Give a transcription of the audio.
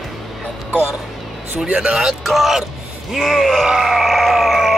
Hardcore. Suliana hardcore.